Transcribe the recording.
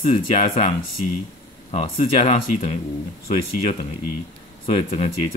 4加上 c，好，4加上 c 等于5，所以 c 就等于1，所以整个解。